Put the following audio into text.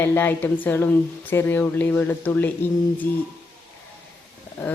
എല്ലാ ഐറ്റംസുകളും, ചെറിയ ഉള്ളി, വെളുത്തുള്ളി, ഇഞ്ചി.